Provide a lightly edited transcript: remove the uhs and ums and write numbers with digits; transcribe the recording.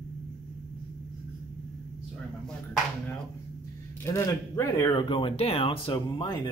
Sorry, my marker coming out. And then a red arrow going down, so